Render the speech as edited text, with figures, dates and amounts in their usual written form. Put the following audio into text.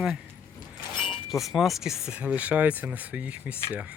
Пластмаски залишаються на своїх місцях.